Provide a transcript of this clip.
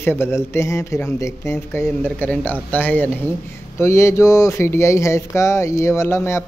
इसे बदलते हैं, फिर हम देखते हैं इसका ये अंदर करंट आता है या नहीं। तो ये जो CDI है इसका, ये वाला मैं।